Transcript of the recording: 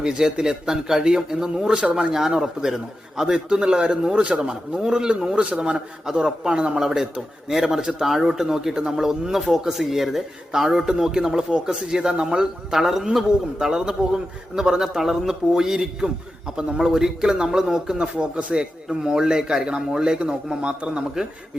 വിജയത്തിലെത്താൻ കഴിയും എന്ന് 100% ഞാൻ ഉറപ്പ് തരുന്നു. അത് എത്തുന്നുള്ള കാര്യം 100%, 100-ൽ 100% അത് ഉറപ്പാണ്, നമ്മളവിടെ എത്തും. നേരെ മറിച്ച് താഴോട്ട് നോക്കിയിട്ട് നമ്മൾ ഒന്നും ഫോക്കസ് ചെയ്യരുത്. താഴോട്ട് നോക്കി നമ്മൾ ഫോക്കസ് ചെയ്താൽ നമ്മൾ തളർന്നു പോകും. തളർന്നു പോകും എന്ന് പറഞ്ഞാൽ തളർന്നു പോയിരിക്കും. അപ്പം നമ്മൾ ഒരിക്കലും നമ്മൾ നോക്കുന്ന ഫോക്കസ് ഏറ്റവും മുകളിലേക്കായിരിക്കണം. ആ മുകളിലേക്ക് നോക്കുമ്പോൾ മാത്രം നമുക്ക്